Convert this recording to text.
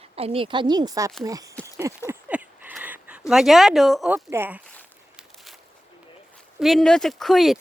ไอ้นี่เขายิงสัตว์เนี่ย Vad gör du upp där? Vill du skjuta?